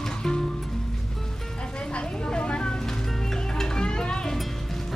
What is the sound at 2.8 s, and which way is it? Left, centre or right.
Music, centre.